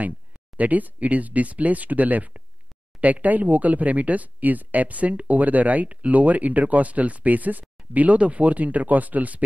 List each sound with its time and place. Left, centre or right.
0.6 s speech: right